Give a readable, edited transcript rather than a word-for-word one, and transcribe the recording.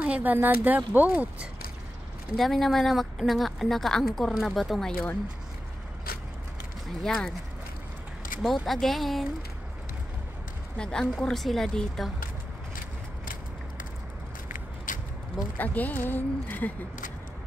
Have another boat. Ang dami naman na naka-anchor na bato ngayon. Ayan. Boat again. Nag-anchor sila dito. Boat again.